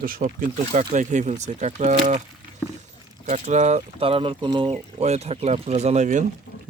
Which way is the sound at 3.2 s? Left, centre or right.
Right.